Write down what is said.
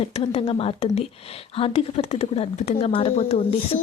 శక్తివంతంగా మారుతుంది. ఆర్థిక పరిస్థితి కూడా అద్భుతంగా మారబోతూ ఉంది.